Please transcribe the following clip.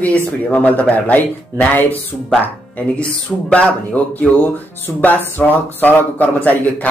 Yes भिडियोमा मैले तपाईहरुलाई नायब सुब्बा यानि कि सुब्बा भनेको के हो, सुब्बा सरहको कर्मचारीको।